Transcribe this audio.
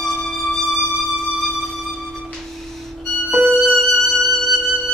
(no speech)